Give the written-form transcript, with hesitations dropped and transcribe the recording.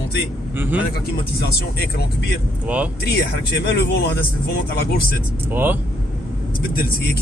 Monté هذاك la climatisation، écran كبير. تريح، راك شايف même le volant، هذا ال volant تاع la Golf 7. تبدلت هي.